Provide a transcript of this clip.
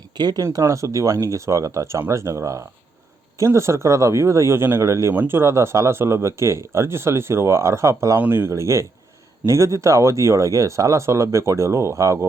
ಕೆಟಿಎನ್ ಕನ್ನಡ ಸುದ್ದಿವಾಹಿನಿಗೆ ಸ್ವಾಗತ. ಚಾಮರಾಜನಗರ. ಕೇಂದ್ರ ಸರ್ಕಾರದ ವಿವಿಧ ಯೋಜನೆಗಳಲ್ಲಿ ಮಂಜೂರಾದ ಸಾಲ ಸೌಲಭ್ಯಕ್ಕೆ ಅರ್ಜಿ ಸಲ್ಲಿಸಿರುವ ಅರ್ಹ ಫಲಾನುಭವಿಗಳಿಗೆ ನಿಗದಿತ ಅವಧಿಯೊಳಗೆ ಸಾಲ ಸೌಲಭ್ಯ ಕೊಡಲು ಹಾಗೂ.